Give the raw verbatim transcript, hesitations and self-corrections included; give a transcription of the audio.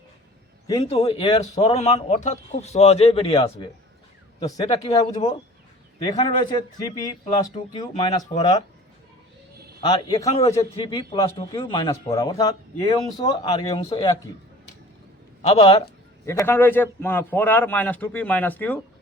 কিন্তু এর সরল মান অর্থাৎ খুব সহজেই বেরিয়ে আসবে। তো সেটা কীভাবে বুঝবো? তো এখানে রয়েছে three P plus two Q minus four R, আর এখানে রয়েছে three P plus two Q minus four R, অর্থাৎ এ অংশ আর এ অংশ একই। আবার এখানে রয়েছে four R minus two P minus Q।